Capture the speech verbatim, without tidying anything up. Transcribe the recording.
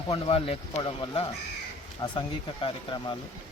Compound wall లేకపోవడం వల్ల అసాంఘిక కార్యక్రమాలు.